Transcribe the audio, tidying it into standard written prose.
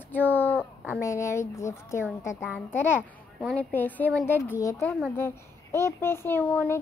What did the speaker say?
जो मैंने अभी गिफ्ट थे उनका दांतर है, उन्होंने पैसे मतलब दिए थे, मगर ये पैसे उन्होंने।